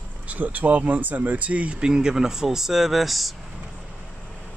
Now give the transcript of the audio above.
It's got 12 months MOT, been given a full service.